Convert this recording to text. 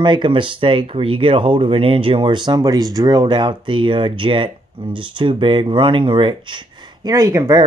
Make a mistake where you get a hold of an engine where somebody's drilled out the jet and just too big, running rich. You know, you can verify.